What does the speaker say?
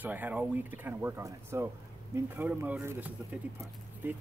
So I had all week to kind of work on it. So Minn Kota motor, this is the 50